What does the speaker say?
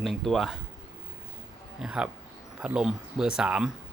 1 ตัว นะครับ พัดลมเบอร์3